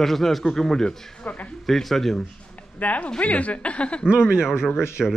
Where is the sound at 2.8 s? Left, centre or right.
Left.